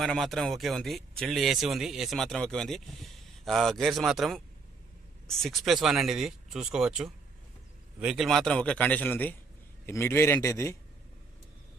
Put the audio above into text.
Camera మాత్రం okay ఉంది. Chilled AC ఉంది. ఏసీ మాత్రం ఓకే ఉంది. గేర్స్ మాత్రం 6+1 అండి ఇది, చూసుకోవచ్చు. వెహికల్ మాత్రం ఓకే కండిషన్ ఉంది. మిడ్ వేరియంట్ ఇది.